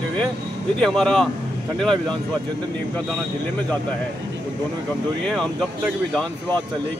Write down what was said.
हुए यदि हमारा खंडेला विधानसभा क्षेत्र नीमकाथाना जिले में जाता है तो दोनों कमजोरी हैं। हम जब तक विधानसभा चलेगी।